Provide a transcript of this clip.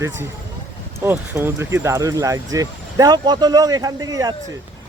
ও সমুদ্র কি দারুণ লাগছে, দেখো কত লোক এখান থেকেই যাচ্ছে।